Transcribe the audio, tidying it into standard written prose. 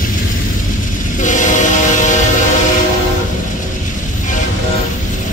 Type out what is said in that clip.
(no speech)